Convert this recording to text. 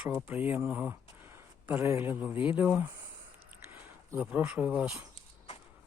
Приємного перегляду відео. Запрошую вас.